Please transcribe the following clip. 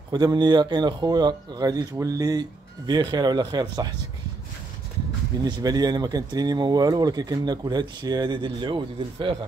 خذها مني يقين أخويا، غادي تولي بخير وعلى خير في صحتك. بالنسبة لي أنا ما كنتريني ما والو، ولكن كناكل هاد الشيء هذا ديال العود وديال الفاخر.